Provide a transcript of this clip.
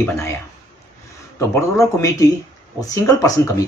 बनाया। तो बोडोदोला कमेटी वो single person committee.